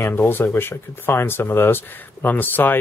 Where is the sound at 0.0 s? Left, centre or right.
Left.